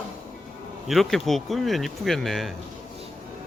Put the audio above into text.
이렇게 보고 꾸미면 이쁘겠네.